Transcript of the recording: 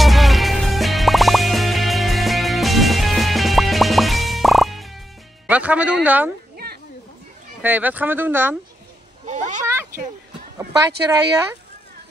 Wat gaan we doen dan? Hey, wat gaan we doen dan? Een paardje. Op paardje rijden?